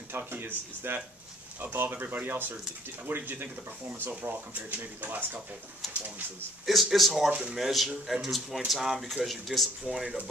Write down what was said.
Kentucky, is that above everybody else, or what did you think of the performance overall compared to maybe the last couple performances? It's hard to measure at this point in time because you're disappointed.